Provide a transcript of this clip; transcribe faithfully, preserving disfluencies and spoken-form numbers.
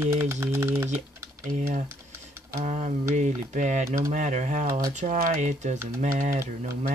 Yeah, yeah, yeah, yeah. I'm really bad, no matter how I try, it doesn't matter, no matter.